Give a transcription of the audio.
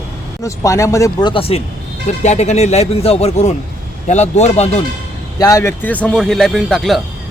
माणूस पाण्यामध्ये बुडत असेल तर त्या ठिकाणी लाईफ रिंगचा वापर करून त्याला दोर बांधून त्या व्यक्तीच्या समोर हे लाईफ रिंग टाकलं.